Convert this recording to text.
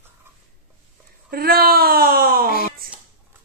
Wrong.